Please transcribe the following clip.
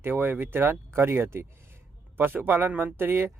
તેઓએ વિતરણ કરી હતી. પશુપાલન મંત્રીએ.